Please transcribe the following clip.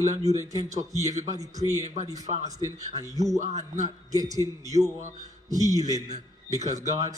Island, you in Kentucky, everybody praying, everybody fasting, and you are not getting your healing because God